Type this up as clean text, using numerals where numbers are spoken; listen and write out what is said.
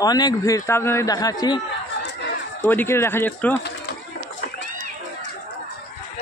অনেক ভিড়, তা আপনাদের দেখাচ্ছি। তো ওইদিকে দেখা যায় একটু।